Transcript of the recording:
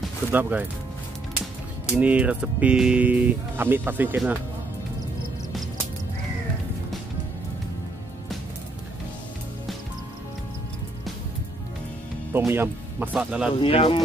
Sedap guys. Ini resepi Amit Pasing Channel. Tom yam masak dalam Tom yam.